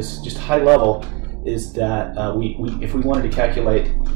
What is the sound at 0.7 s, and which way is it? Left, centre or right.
Speech, centre.